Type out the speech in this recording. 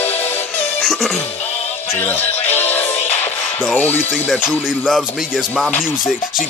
Check it out. The only thing that truly loves me is my music. She